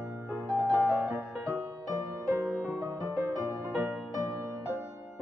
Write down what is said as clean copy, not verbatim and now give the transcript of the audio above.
(no speech)